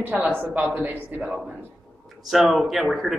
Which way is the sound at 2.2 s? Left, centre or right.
Centre.